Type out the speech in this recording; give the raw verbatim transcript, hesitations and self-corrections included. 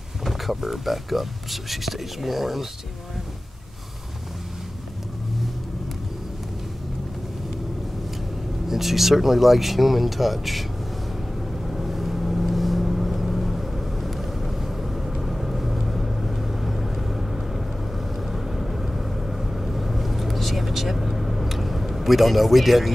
I'll cover her back up so she stays warm. Yeah, you stay warm. And she certainly likes human touch. Does she have a chip? We don't know. We didn't.